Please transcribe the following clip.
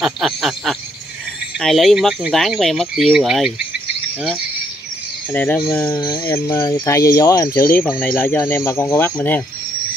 Ai lấy mất con tán của em mất tiêu rồi. Đó. Cái này đó em thay dây gió, em xử lý phần này lại cho anh em bà con cô bác mình ha.